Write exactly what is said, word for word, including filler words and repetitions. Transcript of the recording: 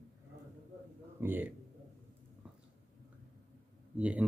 ये ये।